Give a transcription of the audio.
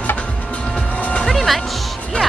Pretty much, yeah.